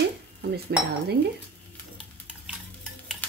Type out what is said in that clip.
हम इसमें डाल देंगे।